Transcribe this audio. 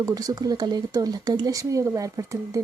గురు శుక్రుల కలయికతో గజలక్ష్మి యోగం ఏర్పడుతుంది.